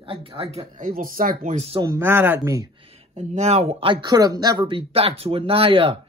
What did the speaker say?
Evil Sackboy is so mad at me. And now I could have never be back to Enaia.